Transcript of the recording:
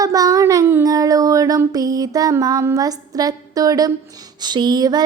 ബാണങ്ങളോടും പീതമാം വസ്ത്രത്തോടും.